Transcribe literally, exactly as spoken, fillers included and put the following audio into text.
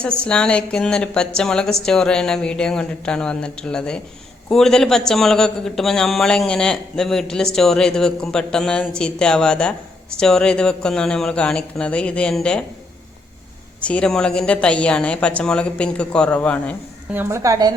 അസ്സലാമു അലൈക്കും. ഇന്നൊരു പച്ചമുളക് സ്റ്റോർ ചെയ്യണ വീഡിയോ കൊണ്ടിട്ടാണ് വന്നിട്ടുള്ളത്. കൂടുതൽ പച്ചമുളകൊക്കെ കിട്ടുമ്പോൾ നമ്മളെങ്ങനെ ഇത് വീട്ടിൽ സ്റ്റോർ ചെയ്ത് വെക്കും, പെട്ടെന്ന് ചീത്തയാവാതെ സ്റ്റോർ ചെയ്ത് വെക്കുമെന്നാണ് നമ്മൾ കാണിക്കുന്നത്. ഇത് എന്റെ ചീരമുളകിന്റെ തൈയാണ്. പച്ചമുളക് ഇപ്പം എനിക്ക് കുറവാണ്. നമ്മൾ കടയിൽ.